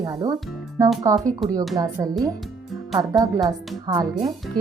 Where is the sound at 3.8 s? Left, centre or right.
Centre.